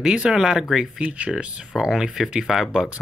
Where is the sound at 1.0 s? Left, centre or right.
Right.